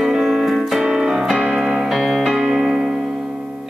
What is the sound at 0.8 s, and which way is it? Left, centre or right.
Music, centre.